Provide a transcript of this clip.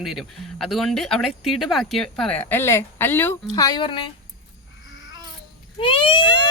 വരും. അതുകൊണ്ട് അവിടെ എത്തിയിട്ട് ബാക്കി പറയാം അല്ലേ? അല്ലു ഹായ് പറഞ്ഞേ.